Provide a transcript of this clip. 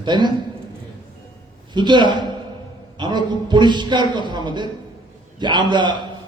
তাই না? সুতরাং আমরা খুব পরিষ্কার কথা আমাদের যে আমরা।